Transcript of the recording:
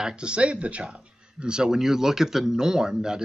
To save the child. And so when you look at the norm, that